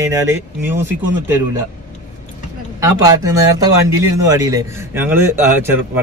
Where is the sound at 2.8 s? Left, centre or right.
Centre.